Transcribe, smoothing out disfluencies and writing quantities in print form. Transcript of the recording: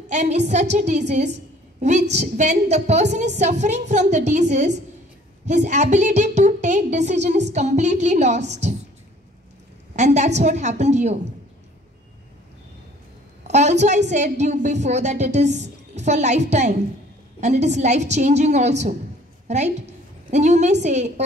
M is such a disease which when the person is suffering from the disease, his ability to take decision is completely lost. And that's what happened here. Also, I said you before that it is for lifetime and it is life-changing also, right? Then you may say,